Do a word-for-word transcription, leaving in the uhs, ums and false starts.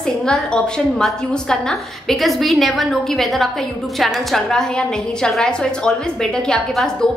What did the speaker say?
Single option मत use करना, because we never know कि वेदर आपका यूट्यूब चैनल चल रहा है या नहीं चल रहा है। So it's always better कि आपके पास दो।